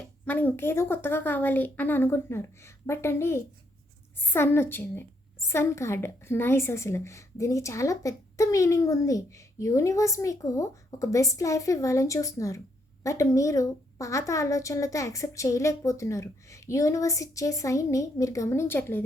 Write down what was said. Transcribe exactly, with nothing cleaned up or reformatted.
మనం ఇంకేదో కొత్తగా కావాలి అని అనుకుంటున్నారు. బట్ అండి, సన్ వచ్చింది, sun card nice. అసలు దీనికి చాలా పెద్ద మీనింగ్ ఉంది. యూనివర్స్ మీకు ఒక బెస్ట్ లైఫ్ ఇవ్వాలని చూస్తున్నారు. బట్ మీరు పాత ఆలోచనలతో యాక్సెప్ట్ చేయలేకపోతున్నారు. యూనివర్స్ ఇచ్చే సైన్ని మీరు గమనించట్లేదు.